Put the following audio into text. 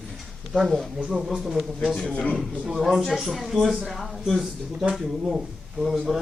Питання, можливо, просто ми попросимо Миколи Івановича, щоб хтось з депутатів, ну, коли ми збираємо.